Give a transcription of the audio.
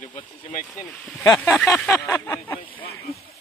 Buat si Mike niyan eh.